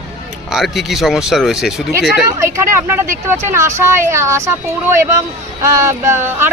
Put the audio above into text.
আর কি কি সমস্যা রয়েছে? শুধু কি এটাই? এছাড়াও এখানে আপনারা দেখতে পাচ্ছেন আশা পৌর এবং আরও।